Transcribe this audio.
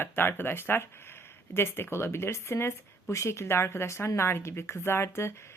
Arkadaşlar destek olabilirsiniz. Bu şekilde arkadaşlar nar gibi kızardı.